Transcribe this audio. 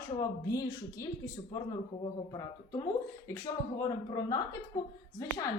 Більшу кількість опорно-рухового апарату. Тому, якщо ми говоримо про накидку, звичайно,